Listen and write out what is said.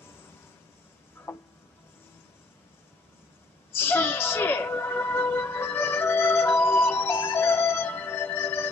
启示。